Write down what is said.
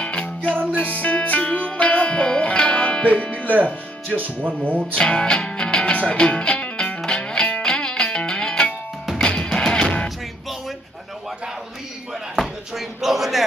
Gotta listen to my poor heart, baby, left just one more time. Yes, I do. Train blowing, I know I gotta leave when I hear the train blowing now.